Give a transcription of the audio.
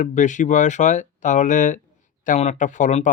বেশি বয়স হয় তাহলে তেমন একটা ফলন।